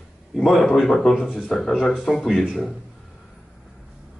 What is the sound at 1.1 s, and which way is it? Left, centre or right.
Speech, centre.